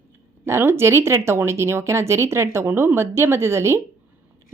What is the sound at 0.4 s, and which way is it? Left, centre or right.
Speech, right.